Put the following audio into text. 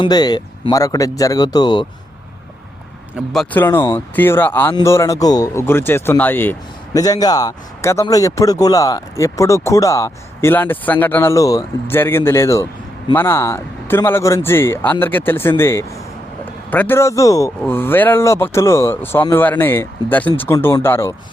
ముందే మరొకటి జరుగుతూ భక్తులను తీవ్ర ఆందోళనకు గురి చేస్తున్నాయి. నిజంగా గతంలో ఎప్పుడు కూడా ఇలాంటి సంఘటనలు జరిగింది లేదు. మన తిరుమల గురించి అందరికీ తెలిసింది. ప్రతిరోజు వేలల్లో భక్తులు స్వామివారిని దర్శించుకుంటూ ఉంటారు.